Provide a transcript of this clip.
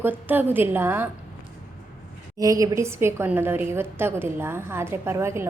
ಗೊತ್ತಾಗೋದಿಲ್ಲ ಹೇಗೆ ಬಿಡಿಸಬೇಕು ಅನ್ನೋದು ಅವರಿಗೆ ಗೊತ್ತಾಗೋದಿಲ್ಲ. ಆದರೆ ಪರವಾಗಿಲ್ಲ.